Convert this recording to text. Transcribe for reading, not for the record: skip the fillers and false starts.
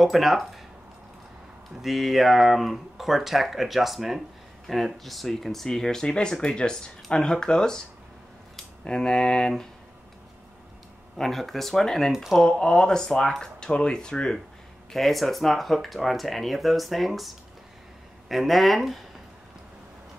Open up the Cortech adjustment, and just so you can see here. So you basically just unhook those and then unhook this one and then pull all the slack totally through. Okay, so it's not hooked onto any of those things. And then